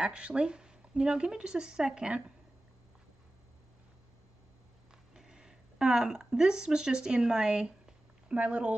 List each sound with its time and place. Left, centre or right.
0.0 s speech: centre
5.1 s speech: centre
8.4 s speech: right